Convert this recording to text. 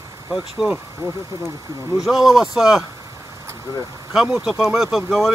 Так что, ну, жаловаться кому-то там этот говорит.